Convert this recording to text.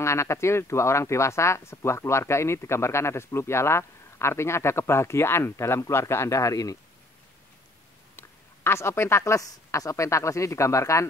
Anak kecil, dua orang dewasa, sebuah keluarga ini digambarkan ada 10 piala, artinya ada kebahagiaan dalam keluarga Anda hari ini. Ace of Pentacles. Ace of Pentacles ini digambarkan